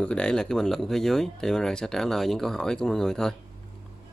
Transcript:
Cứ để lại cái bình luận phía dưới thì mình sẽ trả lời những câu hỏi của mọi người thôi.